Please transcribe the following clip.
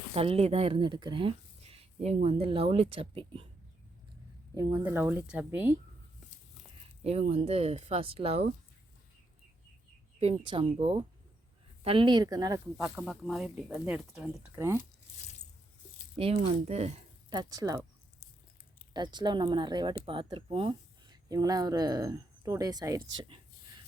தள்ளி தான் இருந்து எடுக்கிறேன். இவங்க வந்து லவ்லி சப்பி. இவங்க வந்து லவ்லி சப்பி. இவங்க வந்து ஃபர்ஸ்ட் லவ் பிம் சம்போ. தள்ளி இருக்கிறதுனால பக்கம் பக்கமாகவே இப்படி வந்து எடுத்துகிட்டு வந்துட்டுருக்கிறேன். இவங்க வந்து touch love. Touch love நம்ம நிறைய வாட்டி பார்த்துருப்போம். இவங்களாம் ஒரு 2 டேஸ் ஆயிடுச்சு.